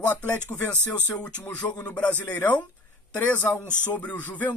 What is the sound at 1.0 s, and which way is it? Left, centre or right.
A woman's voice, centre.